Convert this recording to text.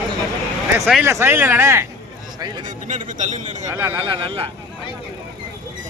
சைடில் சைடில் நானே. பின்னாடி போய் தள்ளி நின்னுங்க. நல்லா நல்லா நல்லா.